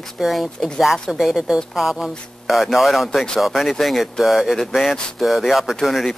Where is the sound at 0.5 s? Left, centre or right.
Centre.